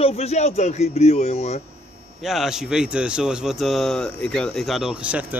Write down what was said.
Zo vanzelf dan, Gibril, jongen. Ja, als je weet, zoals wat ik had al gezegd.